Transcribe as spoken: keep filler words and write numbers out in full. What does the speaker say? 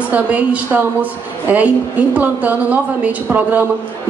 Também estamos é, implantando novamente o programa.